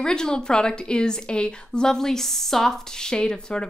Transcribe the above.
The original product is a lovely soft shade of sort of